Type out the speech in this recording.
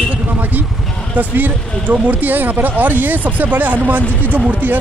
दुर्गा माँ की तस्वीर जो मूर्ति है यहाँ पर, और ये सबसे बड़े हनुमान जी की जो मूर्ति है।